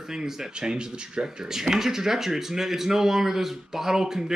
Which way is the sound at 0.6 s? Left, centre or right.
Right.